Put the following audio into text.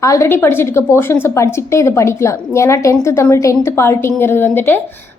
Already படிச்சுட்டு இருக்க போர்ஷன்ஸை படிச்சுக்கிட்டே இதை படிக்கலாம். ஏன்னா 10th Tamil 10th பாலிட்டிங்கிறது வந்துட்டு